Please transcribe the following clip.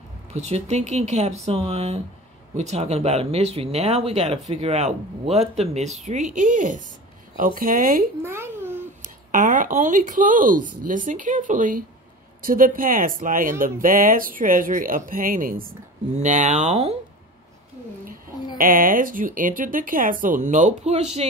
Put your thinking caps on. We're talking about a mystery. Now we got to figure out what the mystery is. Okay? Our only clues, listen carefully, to the past lie in the vast treasury of paintings. Now, as you enter the castle, no pushing.